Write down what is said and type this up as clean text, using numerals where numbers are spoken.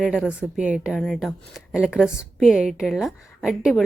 Recipe ആയിട്ടാണ് കേട്ടോ. നല്ല ക്രിസ്പി ആയിട്ടുള്ള അടിപൊളി.